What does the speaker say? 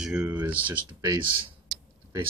Is just the base.